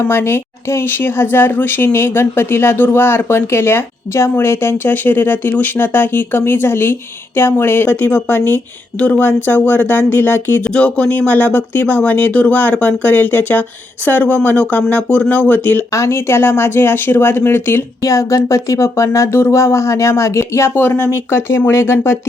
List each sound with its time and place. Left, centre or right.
0.0 s speech: left
10.6 s speech: centre
15.9 s speech: left
18.0 s speech: left